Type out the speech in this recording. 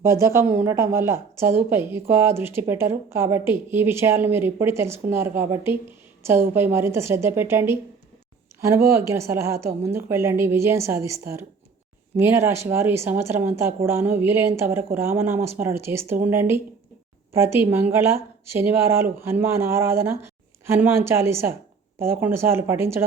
బద్ధకము ఉండటం వల్ల చదువుపై ఎక్కువ దృష్టి పెట్టరు. కాబట్టి ఈ విషయాలను మీరు ఇప్పుడే తెలుసుకున్నారు కాబట్టి చదువుపై మరింత శ్రద్ధ పెట్టండి. అనుభవజ్ఞుల సలహాతో ముందుకు వెళ్ళండి, విజయం సాధిస్తారు. మీనరాశి వారు ఈ సంవత్సరం అంతా కూడాను వీలైనంత వరకు రామనామస్మరణ చేస్తూ ఉండండి. ప్రతి మంగళ శనివారాలు హనుమాన్ ఆరాధన, హనుమాన్ చాలీసా 11 సార్లు పఠించడం.